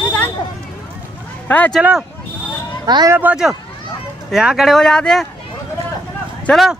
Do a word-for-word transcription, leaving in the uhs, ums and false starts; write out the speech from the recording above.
है चलो आए पहुंचो, यहाँ खड़े हो जाते हैं, चलो।